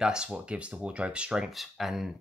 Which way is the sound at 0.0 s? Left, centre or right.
Centre.